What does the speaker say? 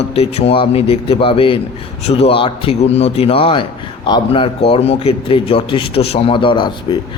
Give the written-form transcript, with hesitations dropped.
ছোঁয়া আপনি দেখতে পাবেন। শুধু আর্থিক উন্নতি নয়, আপনার কর্মক্ষেত্রে যথেষ্ট সমাদর আসবে।